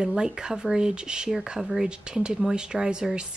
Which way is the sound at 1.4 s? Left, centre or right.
Centre.